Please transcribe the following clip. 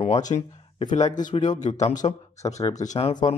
Watching. If you like this video, give thumbs up, subscribe to the channel for